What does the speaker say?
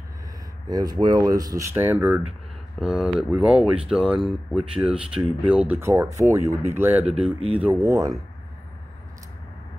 as well as the standard that we've always done, which is to build the cart for you. We'd be glad to do either one.